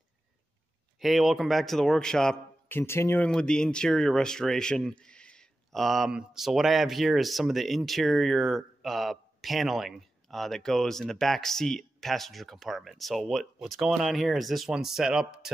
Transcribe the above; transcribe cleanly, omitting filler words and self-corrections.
Hey, welcome back to the workshop. Continuing with the interior restoration. So what I have here is some of the interior paneling that goes in the back seat passenger compartment. So what's going on here is this one's set up.